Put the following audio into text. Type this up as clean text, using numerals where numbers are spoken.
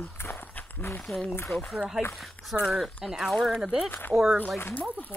You can go for a hike for an hour and a bit, or like multiple